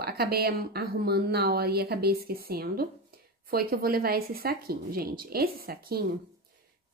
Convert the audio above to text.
Acabei arrumando na hora e acabei esquecendo, foi que eu vou levar esse saquinho, gente. Esse saquinho,